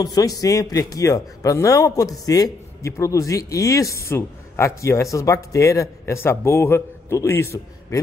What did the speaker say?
Condições sempre aqui, ó, para não acontecer de produzir isso aqui, ó, essas bactérias, essa borra, tudo isso.